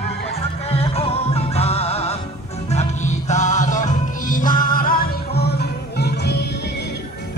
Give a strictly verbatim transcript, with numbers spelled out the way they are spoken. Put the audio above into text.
酒本場秋田の吹きなら日本一。